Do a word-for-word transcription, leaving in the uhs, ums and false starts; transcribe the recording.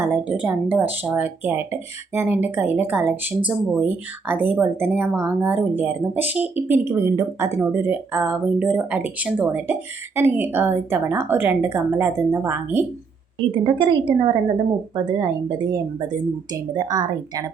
കാലമായിട്ട് ഒരു രണ്ട് വർഷമൊക്കെ ആയിട്ട് ഞാൻ എന്റെ കയ്യിലെ കളക്ഷൻസും പോയി, അതേപോലെ തന്നെ ഞാൻ വാങ്ങാറുമില്ലായിരുന്നു. പക്ഷേ ഇപ്പം എനിക്ക് വീണ്ടും അതിനോടൊരു വീണ്ടും ഒരു അഡിക്ഷൻ തോന്നിയിട്ട് ഞാൻ ഈ ഇത്തവണ ഒരു രണ്ട് കമ്മൽ അതിൽ നിന്ന് വാങ്ങി. ഇതിന്റെയൊക്കെ റേറ്റ് എന്ന് പറയുന്നത് മുപ്പത്, അമ്പത്, എൺപത്, നൂറ്റമ്പത് ആ റേറ്റാണ്.